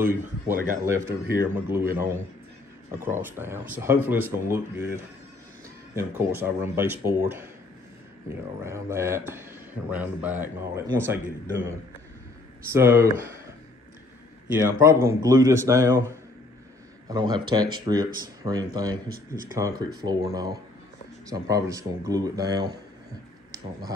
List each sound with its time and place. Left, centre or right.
0.5 s speech: right
0.8 s speech: centre
8.4 s speech: centre
12.7 s speech: centre
14.6 s speech: centre
17.1 s speech: centre
19.0 s speech: right
19.6 s speech: centre